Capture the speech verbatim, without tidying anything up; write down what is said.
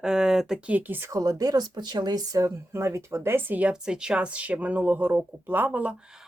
Такі якісь холоди розпочалися навіть в Одесі. Я в цей час ще минулого року плавала.